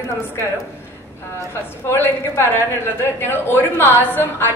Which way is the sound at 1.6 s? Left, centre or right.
Left.